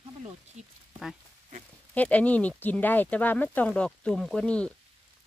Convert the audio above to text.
เขาไปโหลดคลิป ไป เห็ดอันนี้นี่กินได้ แต่ว่ามันต้องดอกตุ่มกว่านี้